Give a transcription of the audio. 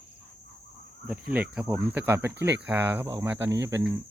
ยอดขี้เหล็กครับผมแต่ก่อนเป็นขี้เหล็กขาวครับออกมาตอนนี้เป็น